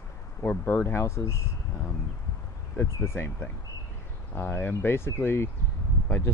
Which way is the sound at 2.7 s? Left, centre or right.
Left.